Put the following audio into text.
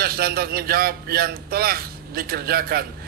Dan tanggung jawab yang telah dikerjakan.